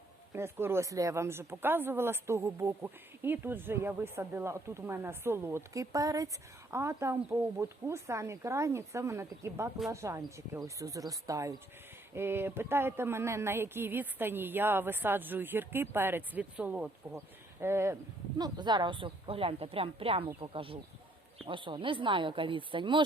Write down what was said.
Низькорослі я вам вже показувала з того боку. І тут же я висадила, тут у мене солодкий перець, а там по ободку самі крайні, це в мене такі баклажанчики ось зростають. Питаєте мене, на якій відстані я висаджую гіркий перець від солодкого. Ну, зараз ось, погляньте, прямо покажу. Ось, не знаю, яка відстань. Може,